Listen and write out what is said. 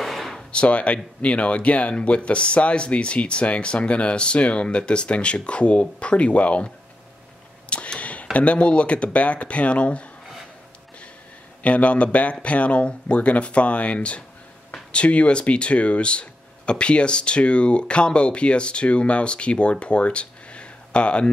So I you know, again, with the size of these heat sinks, I'm going to assume that this thing should cool pretty well. And then we'll look at the back panel. And on the back panel, we're going to find two USB 2s, a PS2, combo PS2 mouse keyboard port, a